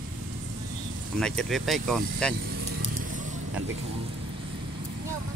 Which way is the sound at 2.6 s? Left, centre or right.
Right.